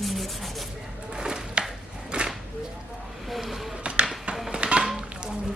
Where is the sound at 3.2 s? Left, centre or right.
Centre.